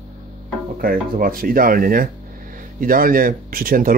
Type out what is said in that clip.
Ok, zobaczcie, idealnie, nie? Idealnie przycięta.